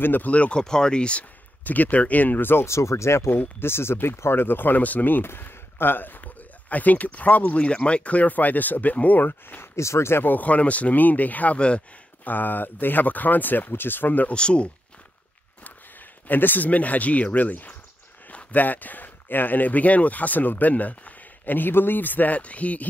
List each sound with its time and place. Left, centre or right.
0.0 s speech: left
0.3 s speech: left
1.6 s speech: left
2.6 s speech: left
3.3 s speech: left
7.5 s speech: left
9.8 s speech: left
10.2 s speech: left
12.3 s speech: left
14.3 s speech: left
15.6 s speech: left